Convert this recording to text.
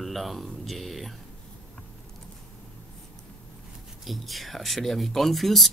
বললাম যে এই আসলে আমি কনফিউজড।